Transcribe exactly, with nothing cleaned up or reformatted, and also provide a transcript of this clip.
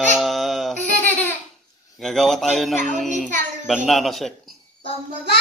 Uh, gagawa tayo ng banana shake.